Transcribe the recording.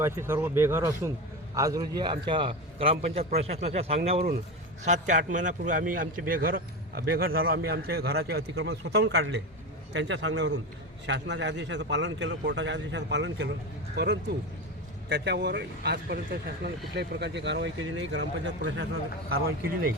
रहिवासी सर्व बेघर असून आज रोजी आमच्या ग्रामपंचायत प्रशासनाच्या सांगण्यावरून 7 ते 8 महिन्यापूर्वी आम्ही आमचे बेघर बेघर झालो. आम्ही आमच्या घराचे अतिक्रमण स्वतःहून काढले त्यांच्या सांगण्यावरून. शासनाच्या आदेशाचं पालन केलं, कोर्टाच्या आदेशाचं पालन केलं, परंतु त्याच्यावर आजपर्यंत शासनाने कुठल्याही प्रकारची कारवाई केली नाही, ग्रामपंचायत प्रशासनाने कारवाई केली नाही.